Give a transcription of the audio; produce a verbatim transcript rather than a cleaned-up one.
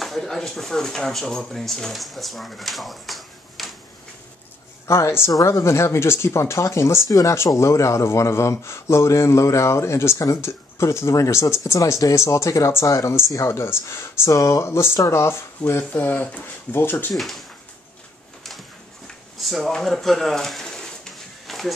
I, I just prefer the clamshell opening, so that's, that's what I'm gonna call it. So. All right, so rather than have me just keep on talking, let's do an actual load out of one of them. Load in, load out, and just kind of put it through the ringer. So it's, it's a nice day, so I'll take it outside and let's see how it does. So let's start off with uh, Vulture two. So I'm gonna put a, here's